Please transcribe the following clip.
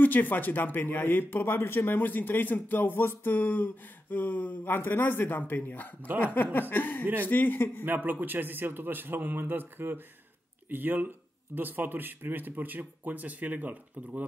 Ce face Dan Penia. Ei, probabil cei mai mulți dintre ei au fost antrenați de Dan Penia. Da, bine, știi? Mi-a plăcut ce a zis el tot așa la un moment dat, că el dă sfaturi și primește pe oricine cu condiția să fie legal. Pentru că